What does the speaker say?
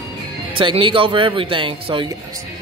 Technique over everything. So you guys.